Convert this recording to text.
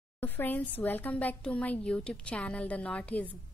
Friends, welcome back to my YouTube channel, The Northeast.